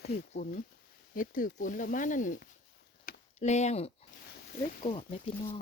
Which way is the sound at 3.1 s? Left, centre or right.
Left.